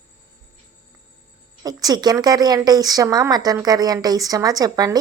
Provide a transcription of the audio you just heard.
మీకు chicken curry అంటే ఇష్టమా, మటన్ కర్రీ అంటే ఇష్టమా చెప్పండి.